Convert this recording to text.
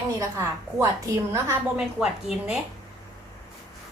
นี่แหละค่ะ ขวดทิมนะคะบ่แม่นขวดกินเด้